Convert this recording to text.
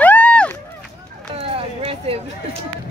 Aggressive.